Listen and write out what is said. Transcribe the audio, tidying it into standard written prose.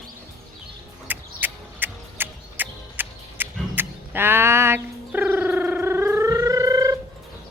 Tak.